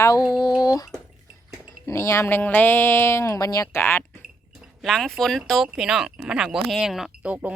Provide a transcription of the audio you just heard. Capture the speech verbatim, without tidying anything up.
า ในยามแรงๆบรรยากาศ หลังฝนตกพี่น้องมันหักบ่แห้งเนาะตกลง